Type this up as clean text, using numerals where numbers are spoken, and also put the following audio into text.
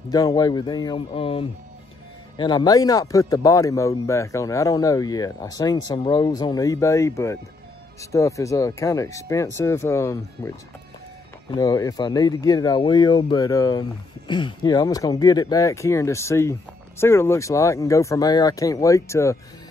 Done away with them. And I may not put the body molding back on it. I don't know yet. I seen some rolls on eBay, but stuff is kind of expensive, which, you know, if I need to get it, I will. But yeah, I'm just gonna get it back here and just see what it looks like and go from there. I can't wait to